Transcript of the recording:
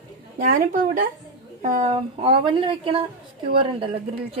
ഞാനിപ്പോൾ ഇവിടെ ഓവനിൽ വെക്കണ സ്ക്യൂവർ ഉണ്ടല്ലോ, ഗ്രിൽ.